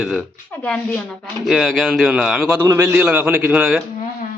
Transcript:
জ্ঞান দিও না। জ্ঞান দিও না। আমি কতগুলো বেল দিয়ে গেলাম এখন কিছুক্ষণ আগে। হ্যাঁ।